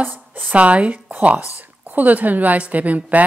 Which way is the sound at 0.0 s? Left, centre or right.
Right.